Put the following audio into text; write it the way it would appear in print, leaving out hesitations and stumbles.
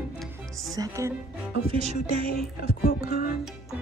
Second official day of QuiltCon.